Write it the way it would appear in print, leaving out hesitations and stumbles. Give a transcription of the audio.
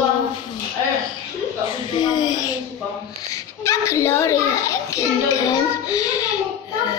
Gloria.